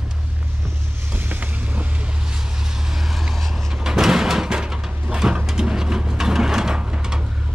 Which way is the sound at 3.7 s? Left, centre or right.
Centre.